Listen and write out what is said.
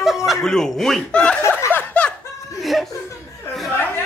Bagulho ruim.